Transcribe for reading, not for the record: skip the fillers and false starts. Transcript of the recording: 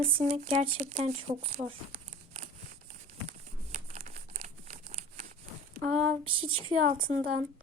Silmek gerçekten çok zor. Aa, bir şey çıkıyor altından.